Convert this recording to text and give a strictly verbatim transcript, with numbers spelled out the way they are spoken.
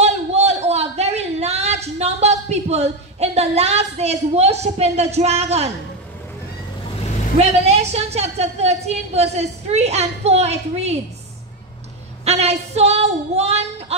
World or a very large number of people in the last days worshiping the dragon. Revelation chapter thirteen verses three and four, it reads, "And I saw one